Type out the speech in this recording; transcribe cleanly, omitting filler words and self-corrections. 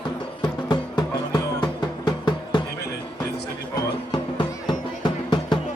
মাননীয় MLA legislative পাওয়ার।